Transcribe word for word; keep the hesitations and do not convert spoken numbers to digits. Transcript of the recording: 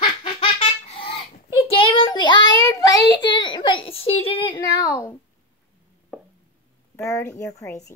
He gave him the iron, but he didn't. But she didn't know. Bird, you're crazy.